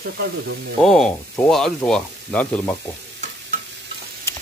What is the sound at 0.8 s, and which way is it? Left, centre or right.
Speech, centre.